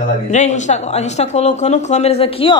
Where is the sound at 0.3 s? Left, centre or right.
Left.